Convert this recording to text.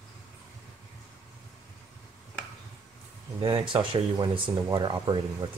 And then next I'll show you when it's in the water operating what the